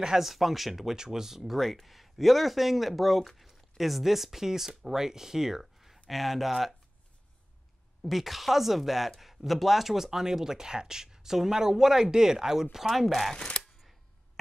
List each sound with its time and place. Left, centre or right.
0.2 s speech: centre
0.9 s speech: centre
8.1 s speech: centre
12.7 s speech: centre
13.4 s a sound: left